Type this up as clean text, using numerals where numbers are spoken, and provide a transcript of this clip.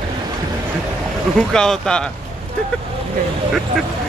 ऊ का होता?